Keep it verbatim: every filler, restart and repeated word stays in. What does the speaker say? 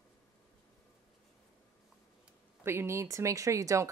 But you need to make sure you don't